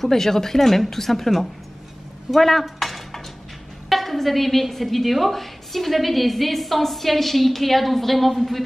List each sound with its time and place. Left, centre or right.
0.0 s a woman's voice: centre
2.3 s a woman's voice: centre